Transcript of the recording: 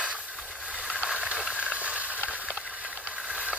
(no speech)